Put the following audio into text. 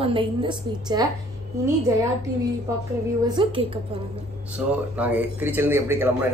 அந்த இந்த ஸ்பீச்சை இனி ஜெயா டிவி பார்க்குற வியூவர்ஸும் கேட்க போகிறாங்க. ஸோ நாங்கள் திருச்சியிலேருந்து எப்படி கிளம்புனோம்.